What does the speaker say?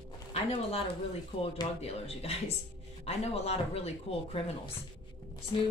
I know a lot of really cool drug dealers, you guys. I know a lot of really cool criminals. Smooth.